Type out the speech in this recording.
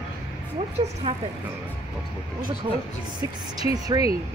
What just happened? I don't know. What was it called? 623.